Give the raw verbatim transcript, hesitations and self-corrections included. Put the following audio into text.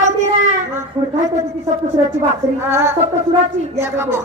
होती ना पण काय करते ती सप्तसुराची बासरी? हा. सप्तसुराची. एका.